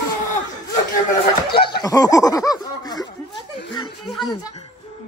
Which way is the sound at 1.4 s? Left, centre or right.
Centre.